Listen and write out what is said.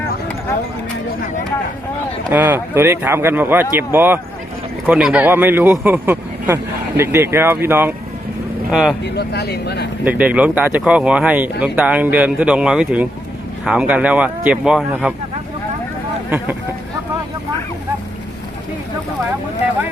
เออตัวเล็กถามกันบอกว่าเจ็บบอ คนหนึ่งบอกว่าไม่รู้ เด็กๆนะครับพี่น้อง เออ เด็กๆหลวงตาจะข้อหัวให้หลวงตาเดินธุดงค์มาไม่ถึง ถามกันแล้วว่าเจ็บบอนะครับ ยกน้ำขึ้นครับ ที่ยกไม่ไหวเอามือแตะไว้